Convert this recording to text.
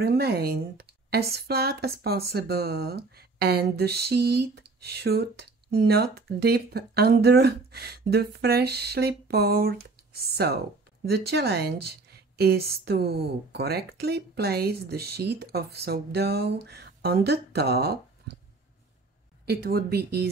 Remain as flat as possible, and the sheet should not dip under the freshly poured soap. The challenge is to correctly place the sheet of soap dough on the top. It would be